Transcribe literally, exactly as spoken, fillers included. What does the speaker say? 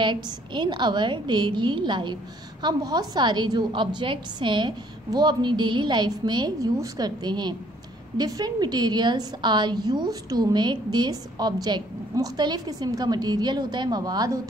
In our daily life. हम बहुत सारे जो ऑब्जेक्ट्स हैं वो अपनी डेली लाइफ में यूज़ करते हैं। Different materials are used to make this object. मुख्तलिफ़ किस्म का मटेरियल होता है, मवाद होता।